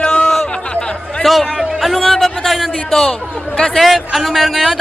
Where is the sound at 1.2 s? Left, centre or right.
Centre.